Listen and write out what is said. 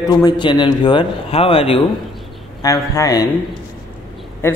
To my channel viewer, how are you? I am fine.